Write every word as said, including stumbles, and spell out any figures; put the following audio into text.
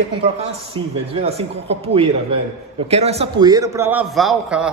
Comprar o carro assim, velho. Assim, com a poeira, velho. Eu quero essa poeira pra lavar o carro.